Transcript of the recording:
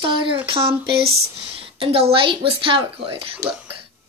Starter, a compass, and the light with power cord. Look.